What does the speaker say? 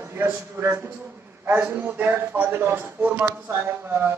Dear students, as you know that for the last 4 months I am